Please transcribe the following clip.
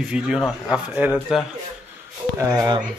Video nog afediten.